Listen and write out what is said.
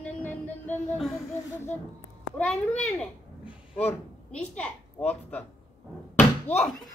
Uraymi, urmaymi? Ur. Nechta? 6 ta. Voh!